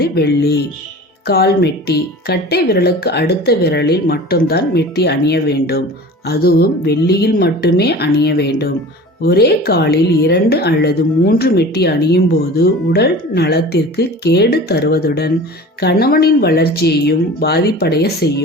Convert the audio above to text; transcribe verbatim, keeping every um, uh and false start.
வெள்ளி. கால் மெட்டி. கட்டை விரலுக்கு அடுத்த விரலில் மட்டும்தான் மெட்டி அணிய வேண்டும். அதுவும் வெள்ளியில் மட்டுமே அணிய வேண்டும். ஒரே காலில் இரண்டு அல்லது மூன்று மெட்டி அணியும் போது உடல் நலத்திற்கு கேடு தருவதுடன் கணவனின் வளர்ச்சியையும் பாதிப்படைய செய்யும்.